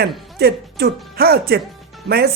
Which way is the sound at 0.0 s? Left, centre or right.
Right.